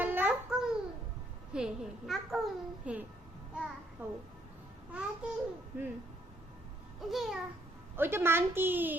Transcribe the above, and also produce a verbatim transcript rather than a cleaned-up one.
হ্যাঁ হ্যাঁ হ্যাঁ হ্যাঁ ও হুম, ওইটা মানকি।